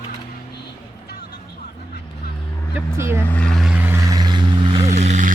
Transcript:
จุ๊บทีเลย